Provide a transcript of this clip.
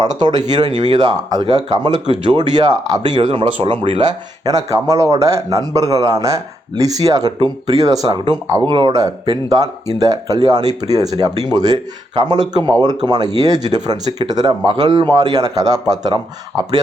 படத்தோட ஹீரோயின் இவங்க தான், அதுக்காக கமலுக்கு ஜோடியா அப்படிங்கிறது நம்மளால் சொல்ல முடியல. ஏன்னா கமலோட நண்பர்களான லிசி ஆகட்டும் பிரியதர்சன் ஆகட்டும் அவங்களோட பெண் தான் இந்த கல்யாணி பிரியதர்ஷினி. அப்படிங்கும்போது கமலுக்கும் அவருக்குமான ஏஜ் டிஃப்ரென்ஸு கிட்டத்தட்ட மகள் மாதிரியான கதாபாத்திரம் அப்படியே.